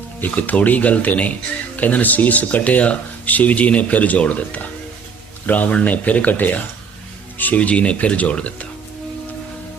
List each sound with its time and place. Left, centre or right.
0.2 s speech: left